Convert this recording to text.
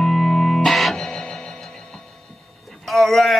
All right.